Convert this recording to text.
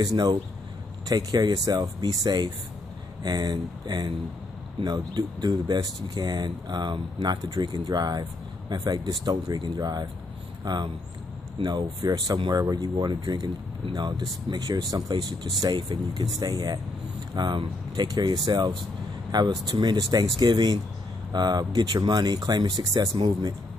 Note, take care of yourself, be safe, and you know, do the best you can, not to drink and drive. Matter of fact, just don't drink and drive. You know, if you're somewhere where you want to drink and, you know, just make sure it's someplace that you're safe and you can stay at. Take care of yourselves. Have a tremendous Thanksgiving. Get your money. Claim your success movement.